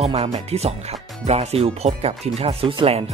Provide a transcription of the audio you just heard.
มาแมตช์ที่ 2 ครับ บราซิลพบกับทีมชาติสวิตเซอร์แลนด์